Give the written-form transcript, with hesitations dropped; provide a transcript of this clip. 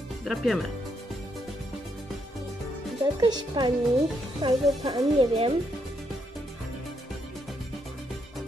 Drapiemy. Jakaś pani albo pan, nie wiem.